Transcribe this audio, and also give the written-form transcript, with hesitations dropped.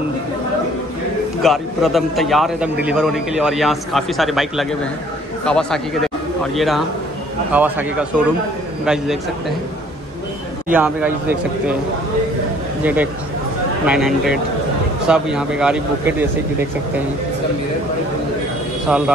गाड़ी पूरा एकदम तैयार है एकदम डिलीवर होने के लिए। और यहाँ काफ़ी सारे बाइक लगे हुए हैं कावासाकी के। और ये रहा कावासाकी का शोरूम गाइस देख सकते हैं। यहाँ पे गाइस देख सकते हैं ZX 900 सब यहाँ पे गाड़ी बुकेट जैसे कि देख सकते हैं। साल।